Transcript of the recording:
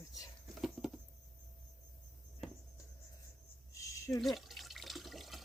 Evet. Şöyle.